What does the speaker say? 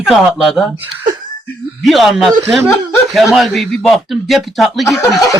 Saatlarda bir anlattım. Kemal Bey bir baktım depi tatlı gitmiş.